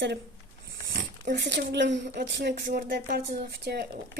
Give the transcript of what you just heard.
4. Chcecie w ogóle odcinek z Murder Party, zostawcie.